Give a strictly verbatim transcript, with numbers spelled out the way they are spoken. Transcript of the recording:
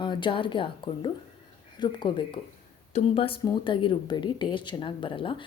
ಜಾರ್ಗೆ ಹಾಕ್ಕೊಂಡು ರುಬ್ಕೋಬೇಕು. ತುಂಬ ಸ್ಮೂತಾಗಿ ರುಬ್ಬಬೇಡಿ, ಟೇಸ್ಟ್ ಚೆನ್ನಾಗಿ ಬರಲ್ಲ.